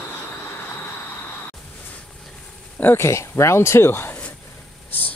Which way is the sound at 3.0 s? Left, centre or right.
Left.